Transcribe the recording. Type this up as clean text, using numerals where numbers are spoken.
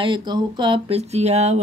कहूँ कपि सियावर।